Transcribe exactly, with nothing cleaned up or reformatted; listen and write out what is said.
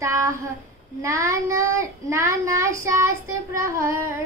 नाना नानाशास्त्रप्रहर।